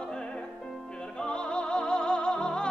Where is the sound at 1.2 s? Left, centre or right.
Centre.